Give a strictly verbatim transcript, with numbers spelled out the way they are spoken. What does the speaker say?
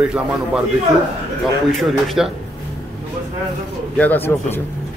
Aici la Manu Barbecue, la puișorii ăștia. Ia dați-vă puțin.